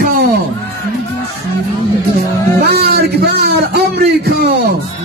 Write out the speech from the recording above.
مرگ بر آمریکا.